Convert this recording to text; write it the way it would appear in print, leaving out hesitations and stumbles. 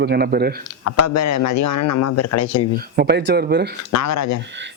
என்ன பேர்? அப்பா பேர் மதிவாணன், அம்மா பேர் கலைச்செல்வி. உங்கள் பயிற்சியாளர் பேர்? நாகராஜன்.